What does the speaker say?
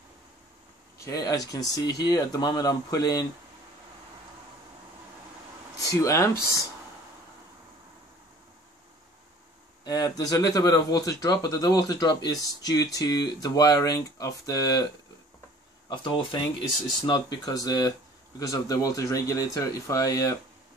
Okay, as you can see here, at the moment I'm pulling 2 amps. There's a little bit of voltage drop, but the voltage drop is due to the wiring of the whole thing. It's not because of the voltage regulator. If I